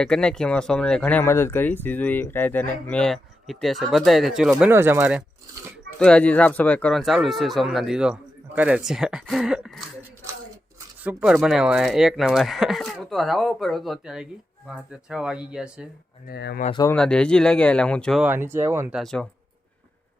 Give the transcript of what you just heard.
કરી નાખી. એમાં સોમનાથે ઘણી મદદ કરી, જીજુએ, રાયતને, મેં, હિતેશે, બધાએ ચૂલો બન્યો છે અમારે. તો હજી સાફ સફાઈ કરવાનું ચાલુ છે. સોમનાથ દીધો કરે છે, સુપર બનાવ્યો, એક નંબર. હું તો ધાબા ઉપર હતો અત્યારે ગઈ, 6 વાગી ગયા છે અને એમાં સોમનાથ હજી લાગ્યા, એટલે હું જોવા નીચે આવ્યો ને ત્યાં જો.